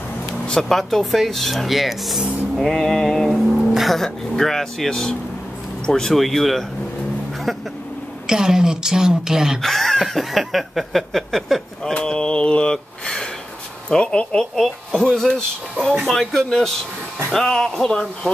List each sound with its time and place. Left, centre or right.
0.5 s speech: centre
2.7 s speech: centre
3.3 s speech: centre
8.3 s a woman's voice: centre
9.6 s speech: centre
11.8 s a sound: centre
13.8 s speech: centre
14.4 s speech: centre